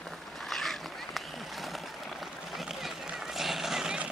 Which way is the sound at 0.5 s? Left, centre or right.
Centre.